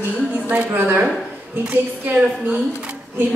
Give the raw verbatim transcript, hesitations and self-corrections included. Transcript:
Me. He's my brother. He takes care of me. He.